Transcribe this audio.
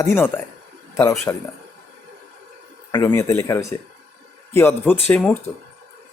স্বাধীনতায় তারাও স্বাধীনতা। রোমিওতে লেখা রয়েছে, কি অদ্ভুত সেই মুহূর্ত।